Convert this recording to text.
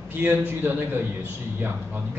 PNG 的那个也是一样，好，你。